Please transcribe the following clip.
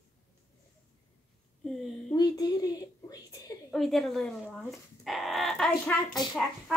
We did it. We did it. We did a little long. I can't.